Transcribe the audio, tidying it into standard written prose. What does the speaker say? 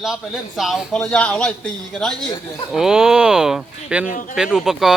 ลาไปเล่นสาวภรรยาเอาไล่ตีก็ได้อีกเนี่ย โอ้ เป็นอุปกรณ์